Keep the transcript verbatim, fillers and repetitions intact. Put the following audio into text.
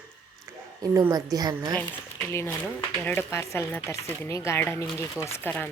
ಇನ್ನು ಮಧ್ಯಾಹ್ನ ಫ್ರೆಂಡ್ಸ್, ಇಲ್ಲಿ ನಾನು ಎರಡು ಪಾರ್ಸಲ್ನ ತರಿಸಿದ್ದೀನಿ ಗಾರ್ಡನಿಂಗಿಗೋಸ್ಕರ.